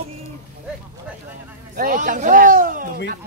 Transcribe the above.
Ê, chăm sóc.